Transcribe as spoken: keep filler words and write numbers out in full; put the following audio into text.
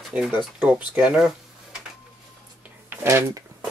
in the top scanner, and